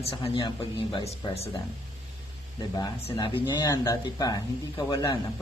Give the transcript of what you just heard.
Sa kanya ang pagiging Vice President. 'Di ba? Sinabi niya yan dati pa, hindi kawalan ang